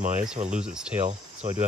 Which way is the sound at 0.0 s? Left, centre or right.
Right.